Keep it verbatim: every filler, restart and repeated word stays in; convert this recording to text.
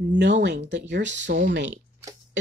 Knowing that your soulmate